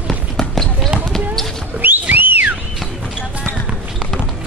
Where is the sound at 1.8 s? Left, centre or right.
Right.